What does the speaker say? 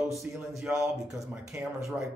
Ceilings, y'all, because my camera's right